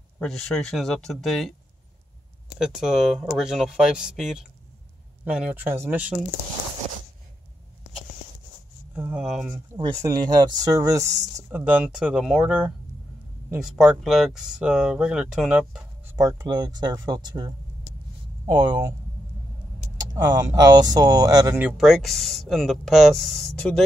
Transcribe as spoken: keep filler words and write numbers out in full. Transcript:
Registration is up to date. It's a original five-speed manual transmission. Um, recently had service done to the motor, new spark plugs, uh, regular tune-up, spark plugs, air filter, oil. Um, I also added new brakes in the past two days.